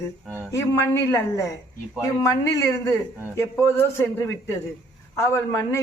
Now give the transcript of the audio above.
இம்மண்ணில் அல்ல, இம்மண்ணில் இருந்து எப்போதோ சென்று விட்டது. அவள் மண்ணை.